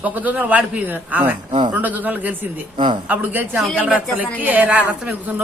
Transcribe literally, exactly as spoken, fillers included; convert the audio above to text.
ఒక దూరంలో వాడిపోయింది ఆమె, రెండో దూరంలో గెలిచింది. అప్పుడు గెలిచి ఆమె గెల రథం ఎక్కి రా- రథం మీద కూర్చొని.